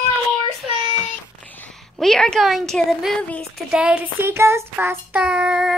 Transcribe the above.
Wars thing. We are going to the movies today to see Ghostbusters.